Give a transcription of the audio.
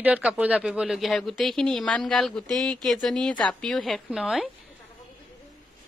কাপোৰ জাপিবলগীয়া হয় গোটেইখিনি, ইমান গাল, গোটেই কেইজনী জাপিও শেষ নহয়।